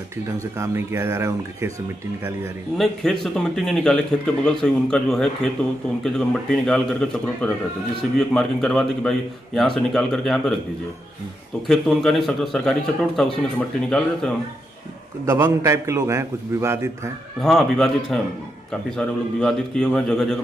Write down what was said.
ठीक ढंग से काम नहीं किया जा रहा है, उनके खेत से मिट्टी निकाली जा रही है। नहीं, खेत से तो मिट्टी नहीं निकाले, खेत के बगल से ही उनका जो है खेत, तो उनके जगह मिट्टी निकाल करके चकरोट पर रख रहे थे। जिससे भी एक मार्किंग करवा दी कि भाई यहाँ से निकाल करके यहाँ पे रख दीजिए, तो खेत तो उनका नहीं, सरकारी चकरोट था, उसी में से मिट्टी निकाल रहे थे हम। दबंग टाइप के लोग हैं, कुछ विवादित हैं? हाँ, विवादित हैं, काफ़ी सारे लोग विवादित किए हुए हैं जगह जगह।